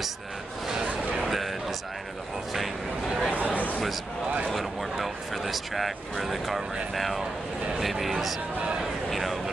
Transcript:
Just the design of the whole thing was a little more built for this track, where the car we're in now maybe is, you know, a little